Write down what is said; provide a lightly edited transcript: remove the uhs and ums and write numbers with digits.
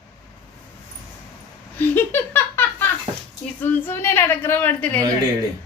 ಈ ಸುಮ್ ಸುಮ್ನೆ ನಾಟಕ ಮಾಡ್ತೀರಿ. ಇಡಿ ಇಡಿ.